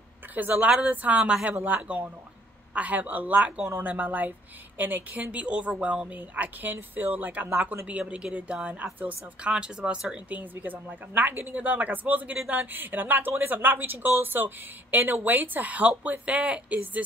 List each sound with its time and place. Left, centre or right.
0.3 s speech: right
6.1 s speech: right
8.1 s speech: right
10.3 s speech: right